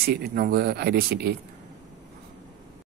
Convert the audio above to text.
Sheet number idea sheet 8.